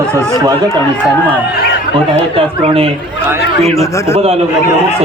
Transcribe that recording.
असं स्वागत आणि सन्मान होत आहे. त्याचप्रमाणे पेण उपतालुका प्रमुख.